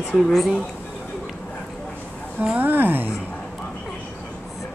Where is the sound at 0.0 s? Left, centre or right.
Centre.